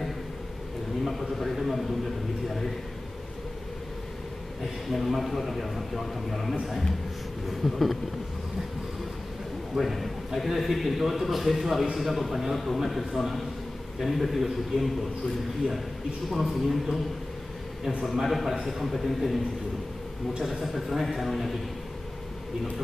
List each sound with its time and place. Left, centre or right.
1.0 s a sound: centre
4.8 s a man's voice: centre
7.6 s a man's voice: centre
9.8 s a man's voice: centre
16.3 s a man's voice: centre
18.2 s a man's voice: centre
20.5 s a man's voice: centre